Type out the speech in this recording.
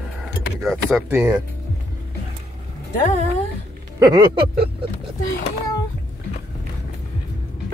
You got sucked in. Duh. What the hell?